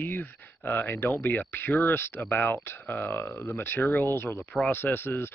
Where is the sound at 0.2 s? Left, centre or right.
Left.